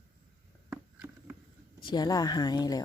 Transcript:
เชื้อราหายแล้ว